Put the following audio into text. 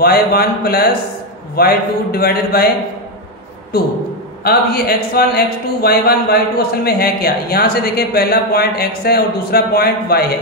y1 plus y2 divided by 2। अब ये x1 x2 y1 y2 असल में है क्या, यहाँ से देखें पहला पॉइंट x है और दूसरा पॉइंट y है।